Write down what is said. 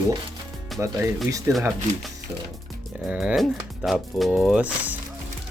But we still have this. So, yan. Tapos,